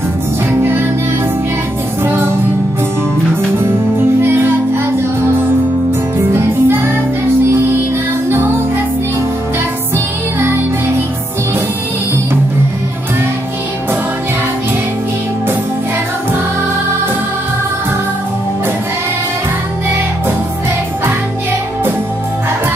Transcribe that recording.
Čaká nás priateľ strom, hrad a dom. Svet zázračný nám núka sny, tak snívajme ich s ním. Lieky, vonia vieky, Jano prvé rande, úspech v bande. A